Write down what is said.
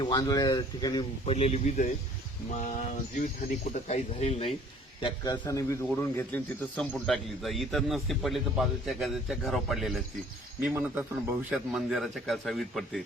वांजोळ्या ठिकाणी पडलेली वीज आहे. जीवितहानी कुठं काही झालेली नाही. त्या कळसाने वीज ओढून घेतली आणि तिथं संपून टाकली. जर इतर नसती पडली तर बाजूच्या गजाच्या घरावर पडलेली असती. मी म्हणत असतो ना, भविष्यात मंदिराच्या कळसा वीज पडते.